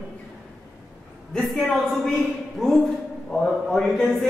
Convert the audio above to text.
This can also be proved, or you can say.